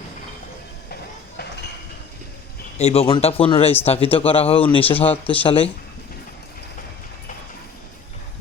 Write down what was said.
এই ভবনটা পুনরায় স্থাপিত করা হয় 1977 সালে।